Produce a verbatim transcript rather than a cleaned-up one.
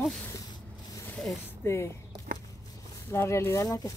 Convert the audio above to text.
Este, la realidad en la que